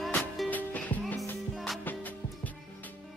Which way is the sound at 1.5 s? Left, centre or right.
Centre.